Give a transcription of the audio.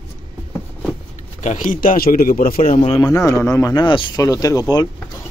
Cajita, yo creo que por afuera no hay más nada, no hay más nada, solo Telgopor.